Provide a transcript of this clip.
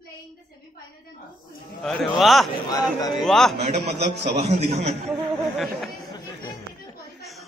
Playing the semi-finals and those अरे वाह वाह। मैडम, मतलब सवाल दिया मैंने। It will qualify for.